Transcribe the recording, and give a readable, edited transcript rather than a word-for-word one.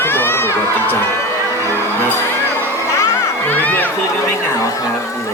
ขึ้นดอยกันแบบจริงจัง นะ หนูมีเพื่อนขึ้นก็ไม่เหงาครับดี